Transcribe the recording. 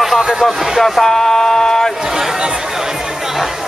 開けてお進みください。